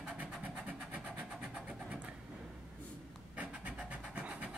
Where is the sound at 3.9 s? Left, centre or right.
Right.